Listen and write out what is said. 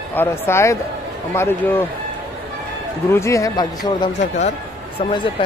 और शायद हमारे जो गुरुजी हैं बागेश्वर धाम सरकार समय से।